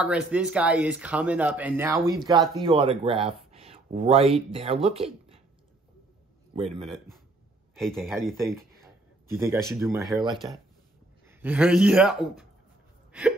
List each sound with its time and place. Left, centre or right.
0.0 s speech: centre
6.8 s speech: centre